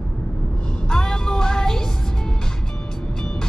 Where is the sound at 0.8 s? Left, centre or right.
Left.